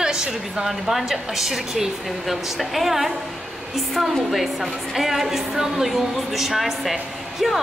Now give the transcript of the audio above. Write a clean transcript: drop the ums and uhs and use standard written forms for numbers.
Aşırı güzeldi. Bence aşırı keyifli bir dalıştı. Eğer İstanbul'daysanız, eğer İstanbul'a yolunuz düşerse ya.